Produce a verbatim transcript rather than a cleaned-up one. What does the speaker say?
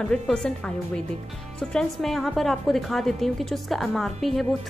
Hundred percent Ayurvedic. So friends, मैं यहाँ पर आपको दिखा देती हूँ कि जो इसका M R P है वो।